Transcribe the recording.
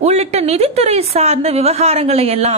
உள்ளிட்ட நிதித்துறை சார்ந்த விவகாரங்களை எல்லாம்.